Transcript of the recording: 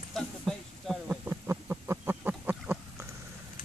Cutting the bait she started with.